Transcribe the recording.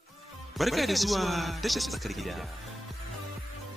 Barka da zuwa tashar Tsakar Gida.